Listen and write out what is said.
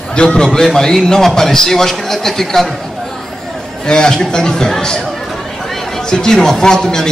Deu problema aí, não apareceu. Acho que ele deve ter ficado. Acho que ele está de férias. Você tira uma foto, minha linda.